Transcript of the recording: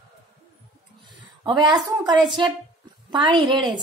હવે આ શું કરે છે? પાણી રેડે.